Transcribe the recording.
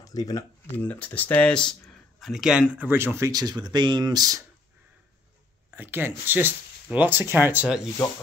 Leading up to the stairs. And again, original features with the beams. Again, just lots of character. You've got